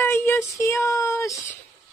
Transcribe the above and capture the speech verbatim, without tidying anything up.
よしよし。